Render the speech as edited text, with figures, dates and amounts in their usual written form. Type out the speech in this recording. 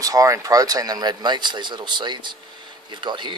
Higher in protein than red meats, these little seeds you've got here.